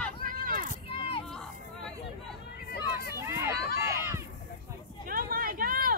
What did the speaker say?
Go, Lai, go!